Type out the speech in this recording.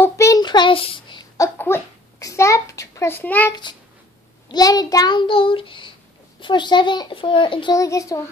Open, press accept, press next, let it download for until it gets to